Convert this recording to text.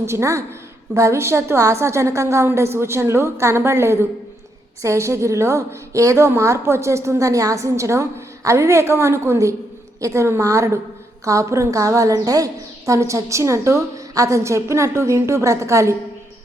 ఆలోచించినా భవిష్యత్తు ఆశాజనకంగా ఉండే సూచనలు కనబడలేదు. శేషగిరిలో ఏదో మార్పు వచ్చేస్తుందని ఆశించడం అవివేకం అనుకుంది. ఇతను మారడు. కాపురం కావాలంటే తను చచ్చినట్టు అతను చెప్పినట్టు వింటూ బ్రతకాలి.